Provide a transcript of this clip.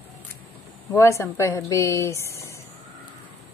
Buat sampai habis.